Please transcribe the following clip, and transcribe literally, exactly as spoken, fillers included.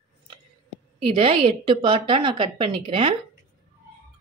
இதை எட்டு பார்ட்டாக நான் கட் பண்ணிக்கிறேன்.